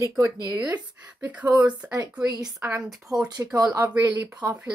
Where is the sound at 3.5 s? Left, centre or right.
Right.